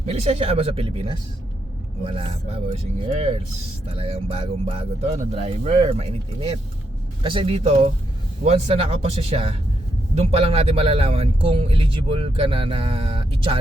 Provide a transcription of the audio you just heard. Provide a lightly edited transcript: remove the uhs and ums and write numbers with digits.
May lisensya ka ba sa Pilipinas? Wala pa, boys and girls. Talagang bagong-bago to na driver, mainit-init. Kasi dito, once na nakapasa siya, doon pa lang natin malalaman kung eligible ka na na i-challenge.